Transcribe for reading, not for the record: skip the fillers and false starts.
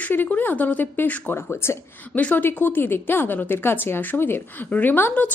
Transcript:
শিলিগুড়ি আদালতে পেশ করা হয়েছে। বিষয়টি খতিয়ে দেখতে আদালতের কাছে আসামিদের রিমান্ডও।